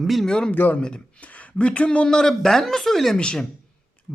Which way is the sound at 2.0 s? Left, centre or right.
Centre.